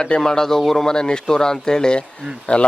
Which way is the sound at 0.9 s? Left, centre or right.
Centre.